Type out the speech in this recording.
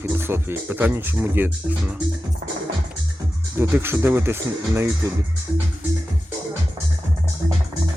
Філософії. Питання, чому дійсно? До тих, що дивитесь на Ютубі.